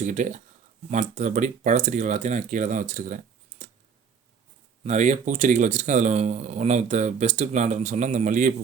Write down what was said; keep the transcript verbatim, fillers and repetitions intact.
வச்சுக்கிட்டு மற்றபடி பழச்செடிகள் எல்லாத்தையும் நான் கீழே தான் வச்சுருக்கிறேன். நிறைய பூச்செடிகள் வச்சுருக்கேன். அதில் one of the best பிளான்ட்னு சொன்னால் அந்த மல்லிகைப்பூ.